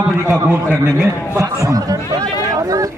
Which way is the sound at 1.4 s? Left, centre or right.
Right.